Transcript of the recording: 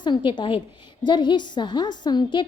संकेत आहेत. जर हे 6 संकेत.